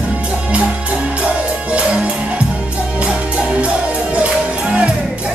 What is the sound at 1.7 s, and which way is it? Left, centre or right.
Music, centre.